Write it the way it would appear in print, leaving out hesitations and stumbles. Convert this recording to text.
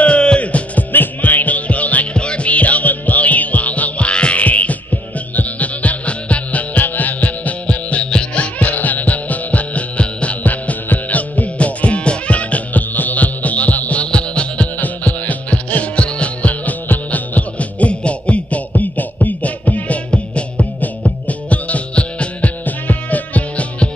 Make my nose go like a torpedo and blow you all away. Oompa, oompa. Oompa, oompa, oompa, oompa, oompa, oompa, oompa.